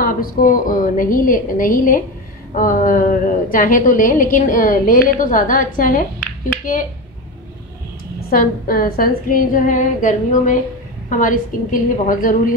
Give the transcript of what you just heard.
आप इसको नहीं लें और चाहें तो लें, लेकिन ले लें तो ज़्यादा अच्छा है, क्योंकि सनस्क्रीन जो है गर्मियों में हमारी स्किन के लिए बहुत ज़रूरी।